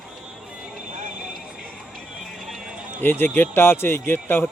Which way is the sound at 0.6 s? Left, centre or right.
Centre.